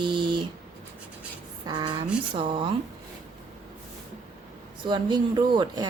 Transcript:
3 2 ส่วนวิ่งรูดแอ